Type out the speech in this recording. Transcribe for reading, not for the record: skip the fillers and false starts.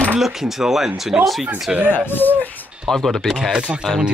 Look into the lens when you're speaking to it. Yes. I've got a big head and